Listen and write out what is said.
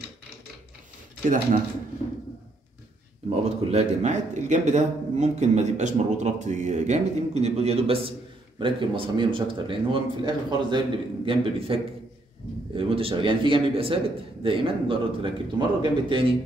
كده إحنا المقابض كلها اتجمعت. الجنب ده ممكن ما يبقاش مربوط ربط جامد، ممكن يبقى يا دوب بس مركب مسامير مش أكتر، لأن هو في الآخر خالص ده الجنب بيتفك وانت شغال. يعني في جنب بيبقى ثابت دائما مجرد ركبته مرة، الجنب التاني.